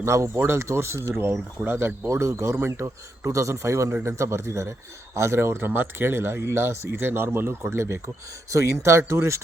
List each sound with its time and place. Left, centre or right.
0.0 s speech: right
2.0 s speech: right